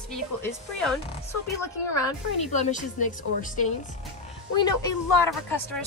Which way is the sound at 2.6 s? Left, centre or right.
Centre.